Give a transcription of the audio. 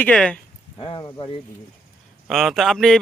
দিকে? হ্যাঁ, আমার বাড়ি এদিকে। তা আপনি এই